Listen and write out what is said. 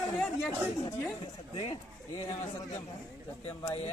Reaction दीजिए। ये है सत्यम, सत्यम भाई है।